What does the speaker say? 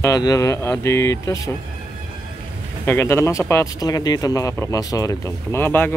Other Adidas, oh. Gaganda naman sapatos talaga dito mga kaprok, mga solid, oh. Mga bago.